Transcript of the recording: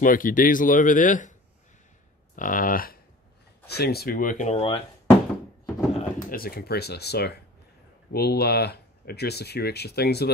Smokey diesel over there. Seems to be working all right as a compressor. So we'll address a few extra things with